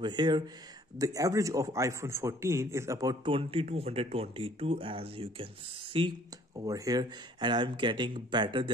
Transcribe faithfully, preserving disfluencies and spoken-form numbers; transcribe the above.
Over here, the average of iPhone fourteen is about twenty-two hundred twenty-two, as you can see over here, and I'm getting better than.